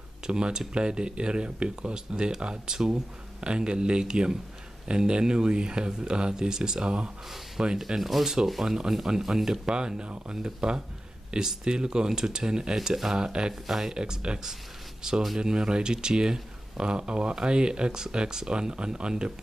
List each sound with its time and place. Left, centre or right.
0.3 s speech: centre
7.8 s speech: centre
9.7 s speech: right
13.2 s speech: right
13.5 s speech: centre
13.9 s speech: right